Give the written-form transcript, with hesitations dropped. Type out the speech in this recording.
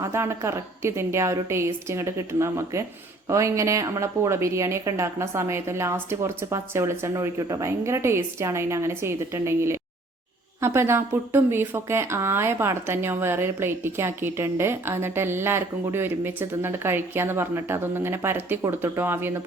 അതാണ് കറക്റ്റ് ഇതിന്റെ ആ ഒരു ടേസ്റ്റ് ഇങ്ങോട്ട് കിട്ടുന്നത് നമുക്ക്. അപ്പോൾ ഇങ്ങനെ നമ്മളെ പൂള ബിരിയാണിയൊക്കെ ഉണ്ടാക്കുന്ന സമയത്ത് ലാസ്റ്റ് കുറച്ച് പച്ച വെളിച്ചെണ്ണ ഒഴിക്കും കേട്ടോ. ഭയങ്കര ടേസ്റ്റാണ് അതിനങ്ങനെ ചെയ്തിട്ടുണ്ടെങ്കിൽ. അപ്പോൾ ഇതാ പുട്ടും ബീഫൊക്കെ ആയ പാടെ തന്നെ അവൻ വേറെ ഒരു പ്ലേറ്റിലേക്ക് ആക്കിയിട്ടുണ്ട്. എന്നിട്ട് എല്ലാവർക്കും കൂടി ഒരുമിച്ച് തിന്നിട്ട് കഴിക്കാന്ന് പറഞ്ഞിട്ട് അതൊന്നിങ്ങനെ പരത്തി കൊടുത്തിട്ടോ ആവിയൊന്ന്.